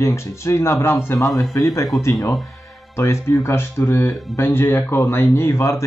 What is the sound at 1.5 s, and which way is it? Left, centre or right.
A man's voice, left.